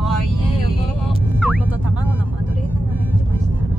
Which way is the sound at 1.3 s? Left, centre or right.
Centre.